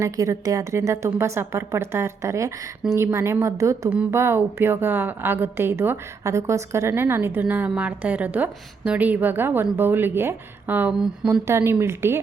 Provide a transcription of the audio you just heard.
ಇರುತ್ತೆ, ಅದರಿಂದ ತುಂಬ ಸಫರ್ ಪಡ್ತಾ ಇರ್ತಾರೆ. ಈ ಮನೆಮದ್ದು ತುಂಬ ಉಪಯೋಗ ಆಗುತ್ತೆ ಇದು. ಅದಕ್ಕೋಸ್ಕರನೇ ನಾನು ಇದನ್ನು ಮಾಡ್ತಾ ಇರೋದು. ನೋಡಿ, ಇವಾಗ ಒಂದು ಬೌಲಿಗೆ ಮುಲ್ತಾನಿ ಮಿಲ್ಟಿ.